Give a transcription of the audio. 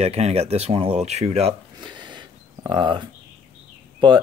I kind of got this one a little chewed up. But